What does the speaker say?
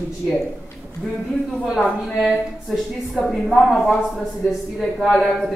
Gândindu-vă la mine, să știți că prin mama voastră se deschide calea către